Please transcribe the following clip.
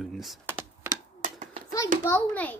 It's like bowling.